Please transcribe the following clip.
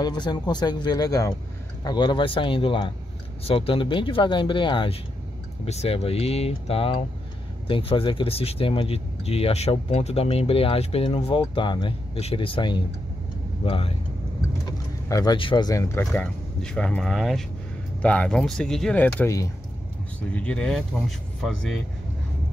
Você não consegue ver legal. Agora vai saindo lá, soltando bem devagar a embreagem. Observa aí, tal. Tem que fazer aquele sistema de achar o ponto da minha embreagem para ele não voltar, né? Deixa ele saindo. Vai. Aí vai desfazendo pra cá. Desfaz mais. Tá, vamos seguir direto aí. Vamos seguir direto, vamos fazer.